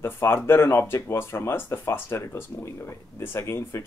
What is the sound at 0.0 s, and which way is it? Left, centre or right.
Speech, left.